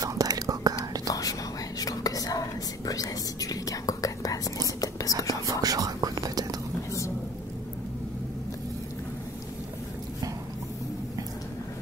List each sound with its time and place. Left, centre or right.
0.0 s whispering: right
1.0 s whispering: left
5.5 s whispering: right